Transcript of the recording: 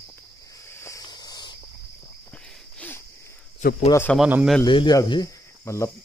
तो पूरा सामान हमने ले लिया अभी, मतलब।